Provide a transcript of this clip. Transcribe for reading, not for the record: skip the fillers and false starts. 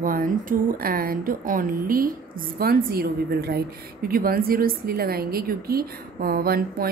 1 2 and only 1 0 we will write, क्योंकि 1 0 इसलिए लगाएंगे क्योंकि 1.